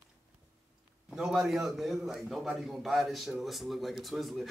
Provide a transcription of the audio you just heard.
Nobody out there, like, nobody gonna buy this shit unless it look like a Twizzler.